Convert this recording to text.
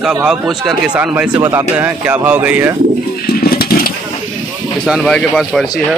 का भाव पूछकर किसान भाई से बताते हैं क्या भाव गई है। किसान भाई के पास पर्ची है,